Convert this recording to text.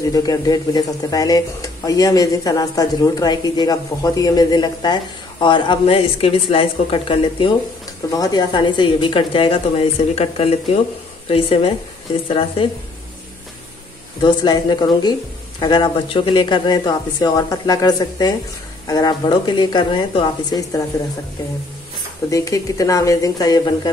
Video के update मिले सबसे पहले। और ये अमेजिंग सा नाश्ता जरूर ट्राई कीजिएगा, बहुत ही अमेजिंग लगता है। और अब मैं इसके भी स्लाइस को कट कर लेती हूँ। तो बहुत ही आसानी से ये भी कट जाएगा, तो मैं इसे भी कट कर लेती हूँ। तो इसे मैं इस तरह से 2 स्लाइस में करूँगी। अगर आप बच्चों के लिए कर रहे हैं तो आप इसे और पतला कर सकते हैं, अगर आप बड़ों के लिए कर रहे हैं तो आप इसे इस तरह से रख सकते हैं। तो देखिए कितना अमेजिंग सा ये बनकर।